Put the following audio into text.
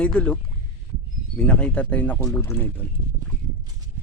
Idol, oh. May nakita tayo na kulo dun, idol.